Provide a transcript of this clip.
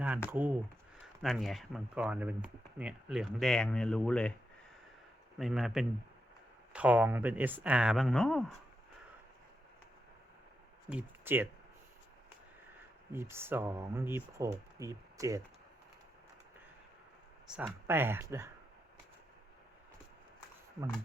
ด้านคู่ นั่นไง มังกรจะเป็นเนี่ย เหลืองแดงเนี่ยรู้เลย ไม่มาเป็นทองเป็น SR บ้างเนาะ27 22 26 27 38มัง